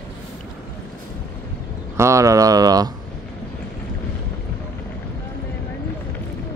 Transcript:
Ah là là là là.